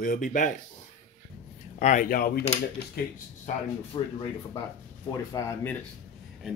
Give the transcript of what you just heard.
We'll be back. All right, y'all, we gonna let this cake sit in the refrigerator for about 45 minutes. And